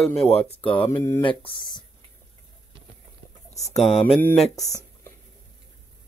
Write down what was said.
Me what's coming next. What's coming next?